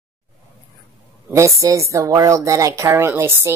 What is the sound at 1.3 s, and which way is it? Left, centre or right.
Speech, right.